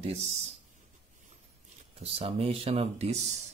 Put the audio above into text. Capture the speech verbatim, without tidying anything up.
This. So summation of this.